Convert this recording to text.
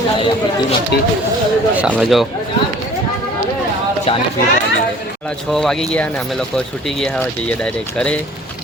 આપણી ટીમ હતી. સામે જો ચાની ભીડ લાગી છે. 6:30 વાગી ગયા અને અમે લોકો છૂટી ગયા. હવે જઈએ ડાયરેક્ટ ઘરે.